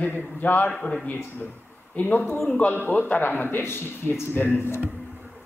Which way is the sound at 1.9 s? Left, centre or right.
Left.